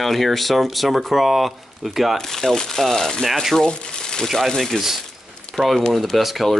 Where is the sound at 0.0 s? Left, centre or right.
Centre.